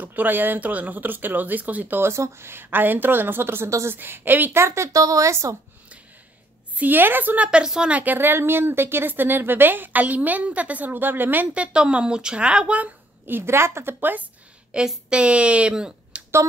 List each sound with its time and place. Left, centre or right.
0.0 s speech: right
2.0 s speech: right
4.6 s a woman's voice: right
6.8 s speech: right
7.4 s a woman's voice: centre
7.9 s speech: right
11.5 s a woman's voice: centre
13.4 s a woman's voice: right
13.9 s speech: right
14.7 s a woman's voice: centre